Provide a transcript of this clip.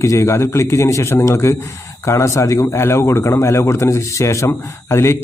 ചെയ്യുക. അതിൽ ക്ലിക്ക് ചെയ്തതിന് ശേഷം നിങ്ങൾക്ക് കാണാൻ സാധിക്കും അലോ കൊടുക്കണം. അലോ കൊടുത്തതിന് ശേഷം അതിലേക്ക്